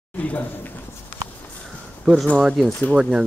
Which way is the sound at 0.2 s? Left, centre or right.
Left.